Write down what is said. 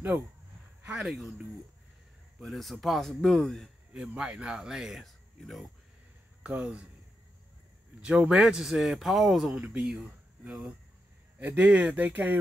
Know how they gonna do it, but it's a possibility it might not last, you know, because Joe Manchin said pause on the bill, you know, and then if they came